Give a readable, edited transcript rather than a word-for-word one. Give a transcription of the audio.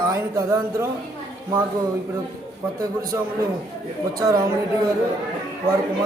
ఆయన తదనంతరం మాకు ఇప్పుడు కొత్త గురుస్వాములు బొచ్చ రామరెడ్డి గారు, వారి కుమారుడు.